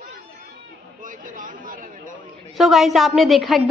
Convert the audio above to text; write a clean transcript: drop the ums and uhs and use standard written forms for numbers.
So guys आपने देखा।